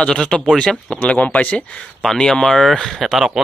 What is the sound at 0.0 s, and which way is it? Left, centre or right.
Speech, centre.